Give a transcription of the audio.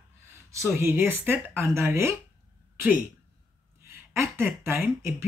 So he rested under a tree. At that time, a